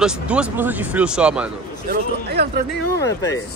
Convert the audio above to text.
Trouxe duas blusas de frio só, mano. Eu não trouxe nenhuma, velho.